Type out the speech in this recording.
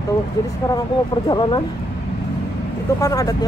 Tuh, jadi sekarang aku mau perjalanan. Itu kan adatnya.